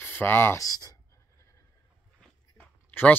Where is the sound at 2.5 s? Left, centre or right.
Left.